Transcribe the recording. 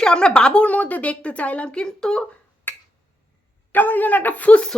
আমরা বাবুর মধ্যে দেখতে চাইলাম, কিন্তু কেমন যেন একটা ফুস।